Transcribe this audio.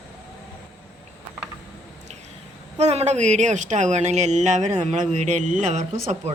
അപ്പോൾ നമ്മുടെ വീഡിയോ ഇഷ്ടമാവുകയാണെങ്കിൽ എല്ലാവരും നമ്മളെ വീഡിയോ എല്ലാവർക്കും സപ്പോർട്ട്.